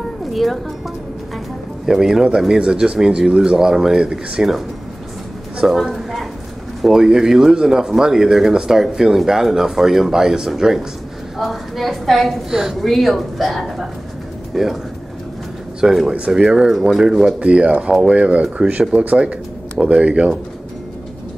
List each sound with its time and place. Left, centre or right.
0.3 s speech: centre
1.9 s a woman's voice: centre
12.4 s speech: centre
12.8 s a woman's voice: centre
15.8 s a woman's voice: centre
16.1 s speech: centre
17.4 s speech: right